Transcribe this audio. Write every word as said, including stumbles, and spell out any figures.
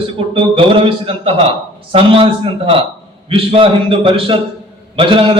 ಕೊಟ್ಟು ಗೌರವಿಸಿದಂತಹ, ಸನ್ಮಾನಿಸಿದಂತಹ ವಿಶ್ವ ಹಿಂದೂ ಪರಿಷತ್ ಬಜರಂಗ.